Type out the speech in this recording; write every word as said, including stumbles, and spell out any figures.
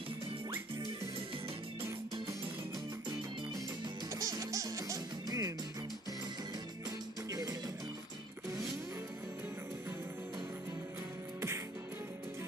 In.